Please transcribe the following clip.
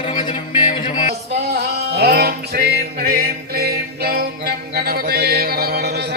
ఓం శ్రీం హ్రీం క్లీం గ్లౌం గం గణపతయే వరవరద.